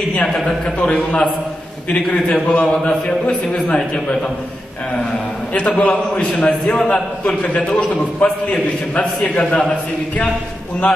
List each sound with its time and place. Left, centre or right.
0.3 s a man's voice: centre
0.7 s a man's voice: left
2.0 s a man's voice: centre
5.8 s a man's voice: left